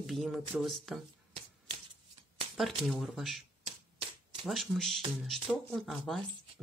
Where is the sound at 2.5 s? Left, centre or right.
Centre.